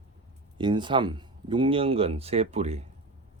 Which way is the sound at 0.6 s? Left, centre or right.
Centre.